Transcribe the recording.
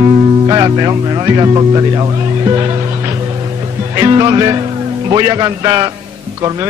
Cállate, hombre, no digas tontería ahora. Entonces voy a cantar con mi